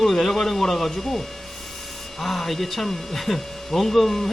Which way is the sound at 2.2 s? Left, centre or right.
Centre.